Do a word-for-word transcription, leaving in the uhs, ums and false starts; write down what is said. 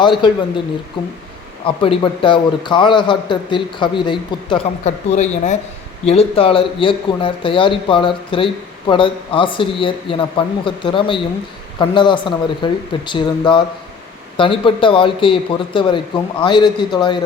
கார்கள் வந்து நிற்கும். அப்படிப்பட்ட ஒரு காலகட்டத்தில் கவிதை, புத்தகம், கட்டுரை என எழுத்தாளர், இயக்குனர், தயாரிப்பாளர், திரைப்பட ஆசிரியர் என பன்முக திறமையும் கண்ணதாசன் அவர்கள் பெற்றிருந்தார். தனிப்பட்ட வாழ்க்கையை பொறுத்த வரைக்கும் ஆயிரத்தி தொள்ளாயிரத்தி.